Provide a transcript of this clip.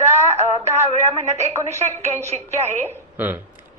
10व्या महिन्यात 1981 ची आहे.